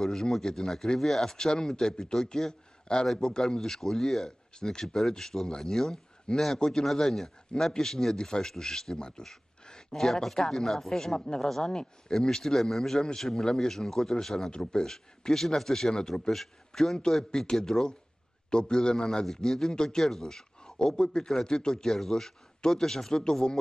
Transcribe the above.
Ορισμό και την ακρίβεια, αυξάνουμε τα επιτόκια, άρα λοιπόν κάνουμε δυσκολία στην εξυπηρέτηση των δανείων, νέα κόκκινα δάνεια. Να ποιες είναι οι αντιφάσεις του συστήματος. και Ναι, άρα από αυτή την άποψη, να φύγουμε από την Ευρωζώνη. Εμείς τι λέμε, εμείς μιλάμε για συνολικότερες ανατροπές. Ποιες είναι αυτές οι ανατροπές, ποιο είναι το επίκεντρο το οποίο δεν αναδεικνύεται, είναι το κέρδος. Όπου επικρατεί το κέρδος, τότε σε αυτό το βωμό.